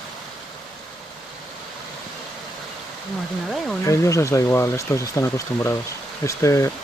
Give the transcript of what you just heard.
A ellos les da igual, estos están acostumbrados. Este.